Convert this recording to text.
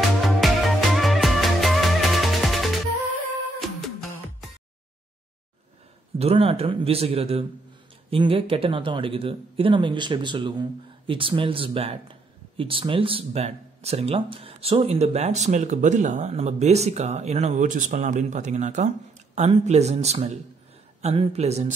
துர்நாற்றம் வீசுகிறது, இங்கே கெட்ட நாத்தம் அடிக்குது. இதை நம்ம இங்கிலீஷில் எப்படி சொல்லுவோம்? It smells bad. It smells bad. சரிங்களா? ஸோ இந்த பேட் ஸ்மெல்லுக்கு பதிலாக நம்ம பேசிக்காக என்னென்ன வேர்ட்ஸ் யூஸ் பண்ணலாம் அப்படின்னு பார்த்தீங்கன்னாக்கா, unpleasant smell, unpleasant.